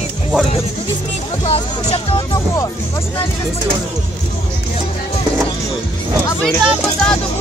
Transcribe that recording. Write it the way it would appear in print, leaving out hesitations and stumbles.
Ну візьміть, будь ласка, хоча б до одного. Може, навіть. А ви там позаду.